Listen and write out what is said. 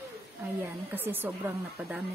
Ayan, kasi sobrang napadami.